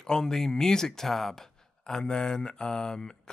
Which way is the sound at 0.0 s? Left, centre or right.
Centre.